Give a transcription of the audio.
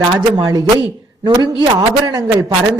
ராஜமாளிகை நொறுங்கிய ஆபரணங்கள் பறந்து.